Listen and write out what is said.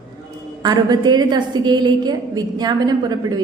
67 തസ്തികയിലേക്ക് വിജ്ഞാപനം പുറപ്പെടുവിച്ചു.